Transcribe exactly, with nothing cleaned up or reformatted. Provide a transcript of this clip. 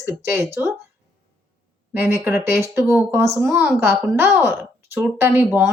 Skip చేయొచ్చు. నేను ఇక్కడ టేస్ట్ కోసము కాకుండా చూడటానికి బాగుంటుంది.